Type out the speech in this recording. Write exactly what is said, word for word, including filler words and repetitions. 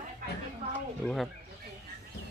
ดูครับ